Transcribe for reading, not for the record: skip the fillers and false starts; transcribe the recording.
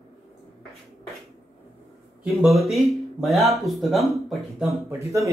किं भवति? मया पुस्तकं पठितं। पठितम्।